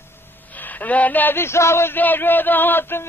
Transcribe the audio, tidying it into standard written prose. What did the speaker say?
Ve ne dîsa wezê wê dihatim.